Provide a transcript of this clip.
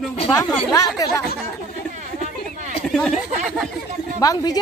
ᱵᱟᱝ, ᱵᱟᱝ, ᱫᱟᱜ ᱛᱮ, ᱫᱟᱜ ᱛᱮ᱾ ᱵᱟᱝ ᱵᱷᱤᱡᱟᱹ᱾